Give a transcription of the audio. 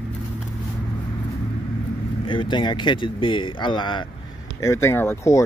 Everything I catch is big. I lied. Everything I record.